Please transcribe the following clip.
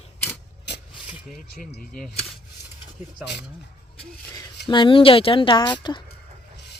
Cái chuyện gì vậy? Cái trâu nó. Mà mình giờ cho đã đó.